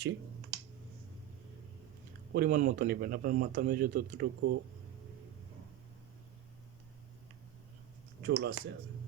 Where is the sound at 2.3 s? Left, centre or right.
Right.